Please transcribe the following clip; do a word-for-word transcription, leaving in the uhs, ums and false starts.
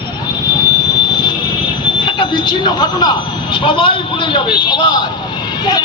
একটা বিচ্ছিন্ন ঘটনা, সবাই ভুলে যাবে, সবাই।